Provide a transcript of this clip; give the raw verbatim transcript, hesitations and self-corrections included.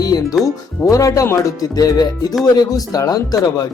ಎಂದು ಹೋರಾಟ ಮಾಡುತ್ತಿದ್ದೇವೆ. ಇದುವರೆಗೂ ಸ್ಥಳಾಂತರವಾಗಿ.